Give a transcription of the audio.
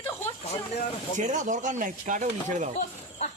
ছেড়ে দাও, দরকার নাই, কাটেও নি, ছেড়ে দাও।